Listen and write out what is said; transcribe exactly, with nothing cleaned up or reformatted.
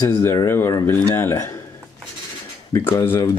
This is the river Vilnelė. Because of